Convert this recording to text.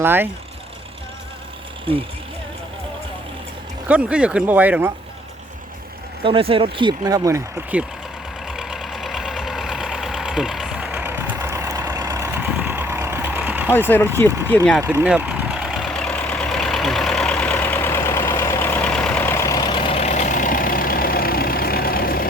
หลาย นี่ คนก็จะขึ้นบ่ไหวดอกเนาะ ต้องได้ใช้รถคีบนะครับมื้อนี้ รถคีบ ขึ้น เฮาสิใช้รถคีบ คีบหญ้าขึ้นนะครับ